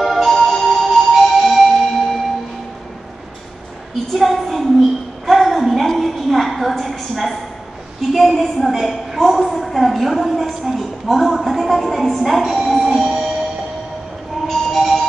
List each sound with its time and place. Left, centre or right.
0.0 s music: centre
4.1 s a sound: centre
12.4 s music: centre
12.8 s music: centre
14.5 s music: centre